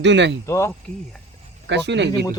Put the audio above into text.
કીધું નહીં. તો કશું નહીં કીધું.